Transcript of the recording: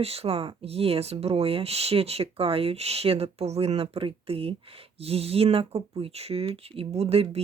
Прийшла, є зброя, ще чекають, ще повинна прийти, її накопичують і буде.